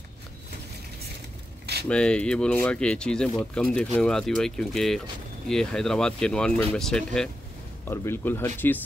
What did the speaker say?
मैं ये बोलूँगा कि ये चीज़ें बहुत कम देखने में आती भाई, क्योंकि ये हैदराबाद के एनवायरनमेंट में सेट है और बिल्कुल हर चीज़।